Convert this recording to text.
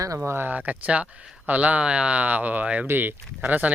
நம்ம கச்சா அதெல்லாம் எப்படி.